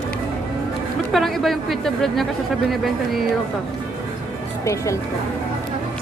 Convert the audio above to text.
Ba't parang iba yung pita bread niya kasi sa binibenta ni Rota? Special to.